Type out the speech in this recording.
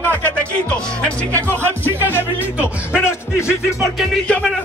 Que te quito, MC que coja, MC que debilito, pero es difícil porque ni yo me lo